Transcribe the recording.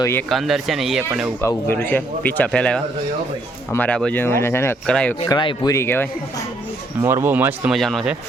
તો એક અંદર છે ને એ પણ એવું આવું કર્યું છે, પીછા ફેલાવ્યા. અમારે આ બાજુ એને છે ને ક્રાય ક્રાય પૂરી કહેવાય. મોર બહુ મસ્ત મજાનો છે.